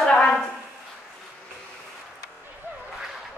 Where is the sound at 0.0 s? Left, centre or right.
Centre.